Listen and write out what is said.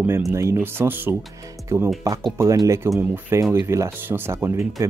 Ou menm nan inosans ou, ke ou menm ou pa konprann lè ke ou menm ou fè yon revelasyon, sa konn vin pèmèt.